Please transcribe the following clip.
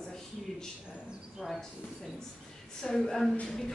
A huge variety of things. So.